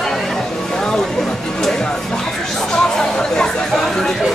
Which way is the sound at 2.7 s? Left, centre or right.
Centre.